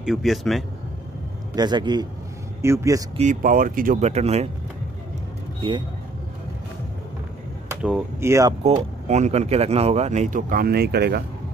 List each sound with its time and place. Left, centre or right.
0.0 s a man's voice: centre
1.5 s a man's voice: centre
3.2 s speech: right
5.6 s speech: centre
7.7 s speech: centre
9.0 s speech: right